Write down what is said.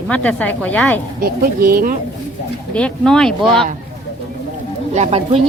มาแต่ใส่กว่ายาย เด็กผู้หญิง เด็กน้อยบอก จ้ะ และบัดผู้